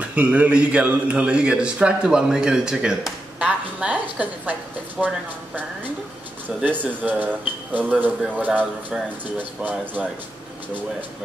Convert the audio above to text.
Literally, you get distracted while making the chicken. That much, because it's like it's bordering on burned. So this is a little bit what I was referring to as far as like the wet.